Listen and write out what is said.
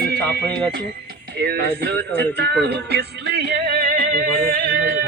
চাপ হয়ে গেছে, তাই দিকটা রেডি করে দেবো। এই ঘরে।